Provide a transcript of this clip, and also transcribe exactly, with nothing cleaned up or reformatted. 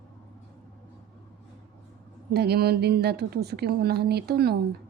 Lagi mo din natutusok yung unahan nito, no?